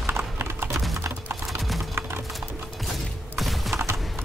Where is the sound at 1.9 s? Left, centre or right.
Right.